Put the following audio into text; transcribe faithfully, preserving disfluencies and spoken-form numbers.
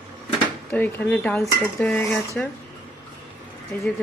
তো এখানে ডাল সেদ্ধ হয়ে গেছে, এই যে।